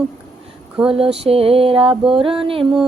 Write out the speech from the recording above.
খোলসের আবরণে।